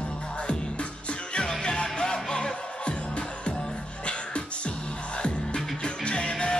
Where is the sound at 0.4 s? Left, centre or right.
Left.